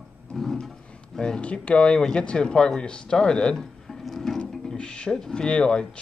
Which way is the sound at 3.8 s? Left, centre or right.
Centre.